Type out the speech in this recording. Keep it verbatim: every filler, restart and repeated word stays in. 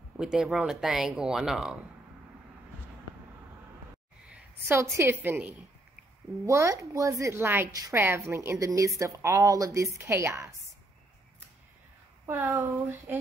With that Rona thing going on. So, Tiffany, what was it like traveling in the midst of all of this chaos? Well, it